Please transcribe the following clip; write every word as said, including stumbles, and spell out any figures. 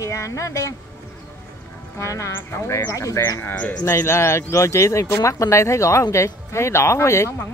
Nó đen. Mà là cậu đen, đen à. Này là rồi chị, con mắt bên đây thấy rõ không chị? Thấy đỏ quá vậy?